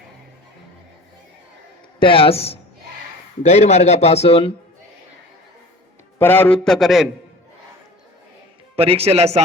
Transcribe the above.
त्यास गैरमार्गापासून परावृत्त करेन. परीक्षेला.